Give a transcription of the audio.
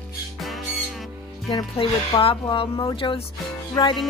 Gonna play with Bob while Mojo's riding.